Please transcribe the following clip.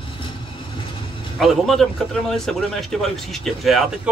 Ale o Madame Cattremali se budeme ještě bavit příště, protože já teď